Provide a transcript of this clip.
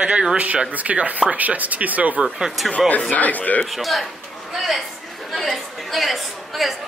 I got your wrist check. This kid got a fresh ST silver. Two bones. It's nice, dude. Look at this. Look at this. Look at this. Look at this.